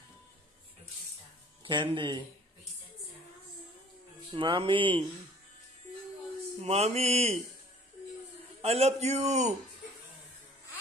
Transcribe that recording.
Candy. Mommy. Mommy. I love you.